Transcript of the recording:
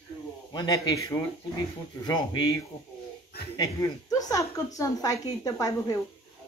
Mané Peixoto, pro defunto João Rico. Tu sabe quantos anos faz que teu pai morreu?